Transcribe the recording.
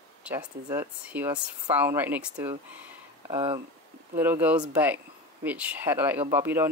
Just Desserts. He was found right next to little girl's bag, which had like a Barbie doll.